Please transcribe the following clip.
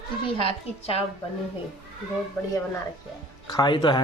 की हाथ की चाप बनी हुई बहुत बढ़िया बना रखी है। खाई तो है।